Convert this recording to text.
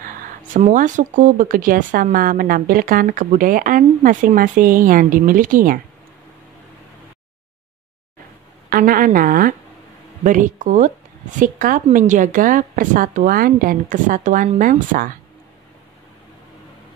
Semua suku bekerja sama menampilkan kebudayaan masing-masing yang dimilikinya. Anak-anak, berikut sikap menjaga persatuan dan kesatuan bangsa.